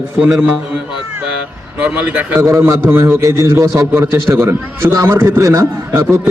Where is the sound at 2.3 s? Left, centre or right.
Right.